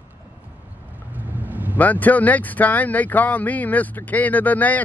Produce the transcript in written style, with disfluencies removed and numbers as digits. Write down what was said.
But until next time, they call me Mr. Canada National.